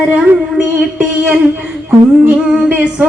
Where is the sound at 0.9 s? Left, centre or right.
Right.